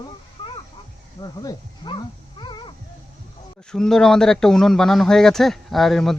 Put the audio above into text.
এবার হবে? সুন্দর আমাদের একটা উনুন বানানো হয়ে গেছে। আর এর মধ্যে।